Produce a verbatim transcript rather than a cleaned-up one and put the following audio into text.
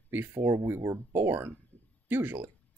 before we were born, usually.